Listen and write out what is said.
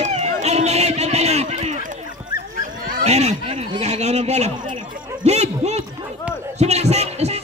Armalite ang dala. Ayan na. Nagagawa ng bola. Good! Good! Sumalaksak!